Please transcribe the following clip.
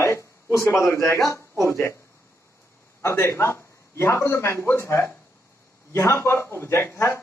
उसके बाद लग जाएगा ऑब्जेक्ट। अब देखना यहां पर जो मैंगोज है, यहां पर ऑब्जेक्ट है।